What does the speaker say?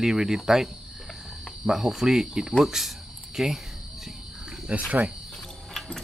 Really, really tight, but hopefully it works. Okay, let's try.